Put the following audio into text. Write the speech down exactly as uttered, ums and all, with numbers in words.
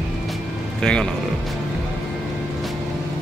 தேங்காய் நார்.